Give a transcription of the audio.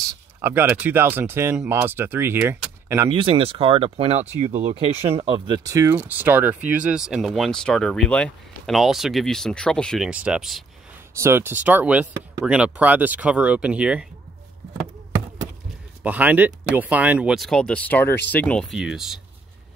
I've got a 2010 Mazda 3 here, and I'm using this car to point out to you the location of the two starter fuses and the one starter relay, and I'll also give you some troubleshooting steps. So to start with, we're going to pry this cover open here. Behind it, you'll find what's called the starter signal fuse.